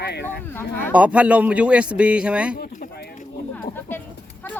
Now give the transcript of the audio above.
อ๋อพัดลม USB ใช่ไหม จะเป็นพัดล